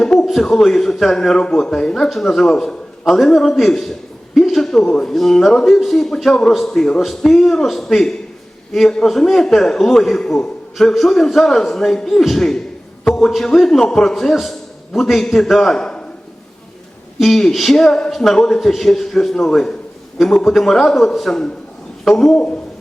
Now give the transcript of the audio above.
Не був психології соціальної роботи, а інакше називався, але народився. Більше того, він народився і почав рости, рости, рости. І розумієте логіку, що якщо він зараз найбільший, то, очевидно, процес буде йти далі. І ще народиться ще щось нове. І ми будемо радуватися тому,